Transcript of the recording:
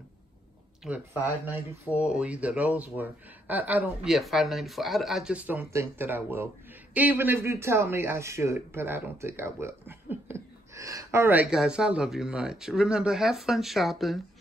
What, $5.94, or either those were. I don't, yeah, $5.94. I just don't think that I will. Even if you tell me I should, but I don't think I will. All right, guys, I love you much. Remember, have fun shopping.